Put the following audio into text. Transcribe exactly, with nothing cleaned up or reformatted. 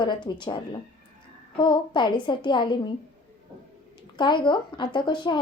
परत विचारलं. हो, पॅडीसाठी आले मी. काय गं, आता कशी आहे?